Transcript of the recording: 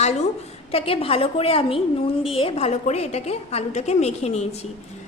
আলুটাকে ভালো করে আমি নুন দিয়ে ভালো করে আলুটাকে মেখে নিয়েছি।